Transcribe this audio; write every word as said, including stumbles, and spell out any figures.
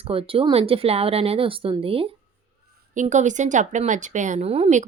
మంచి ఫ్లేవర్ అనేది వస్తుంది. ఇంకో విషయం చెప్పడం మర్చిపోయాను మీకు.